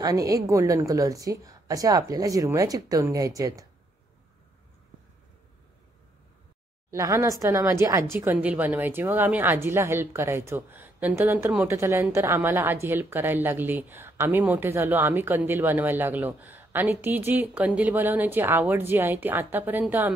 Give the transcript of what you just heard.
आणि एक गोल्डन कलरची अशा आपल्याला झिरमुळ्या चिकटवून घ्यायच्या आहेत. लहान असताना माझी आजी कंदील बनवायची, मग आम्ही आजीला हेल्प करायचो. नंतर नंतर मोठं झाल्यानंतर आम्हाला आजी हेल्प करायला लागली. आम्ही मोठे झालो, आम्ही कंदील बनवायला लागलो आणि ती जी कंदील बनवण्याची आवड जी आहे ती आतापर्यंत.